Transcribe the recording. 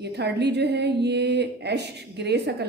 ये थर्डली जो है ये ऐश ग्रे सा कलर।